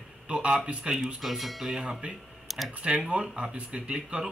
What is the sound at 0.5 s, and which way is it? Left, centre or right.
Speech, right.